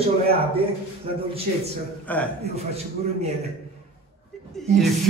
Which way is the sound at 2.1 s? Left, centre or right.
Centre.